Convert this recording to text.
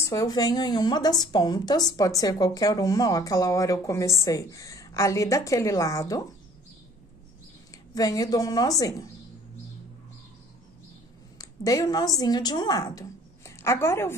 Eu venho em uma das pontas, pode ser qualquer uma, ó, aquela hora eu comecei ali daquele lado, venho e dou um nozinho. Dei o nozinho de um lado. Agora, eu